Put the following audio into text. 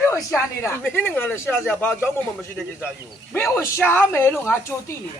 ကိုရှာနေတာ။ မင်းနဲ့ငါလည်းရှာစရာဘာအကြောင်းမှမရှိတဲ့ကိစ္စကြီးကို မင်းကိုရှာမယ်လို့ငါကြိုသိနေတာ။